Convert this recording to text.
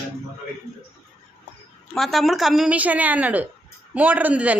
మా తమ్ముడు కమ్మి మిషనే అన్నాడు, మోటార్ ఉంది దానికి.